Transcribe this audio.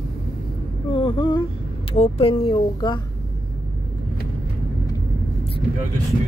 Open yoga. Yoga studio.